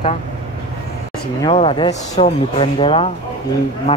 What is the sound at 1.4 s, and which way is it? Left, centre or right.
Speech, left.